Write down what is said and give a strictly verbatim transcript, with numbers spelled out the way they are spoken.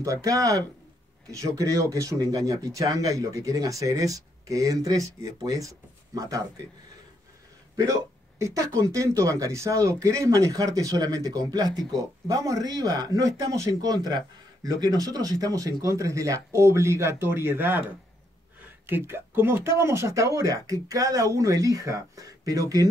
Acá, que yo creo que es un engañapichanga y lo que quieren hacer es que entres y después matarte. Pero, ¿estás contento bancarizado? ¿Querés manejarte solamente con plástico? Vamos arriba, no estamos en contra. Lo que nosotros estamos en contra es de la obligatoriedad. Que como estábamos hasta ahora, que cada uno elija, pero que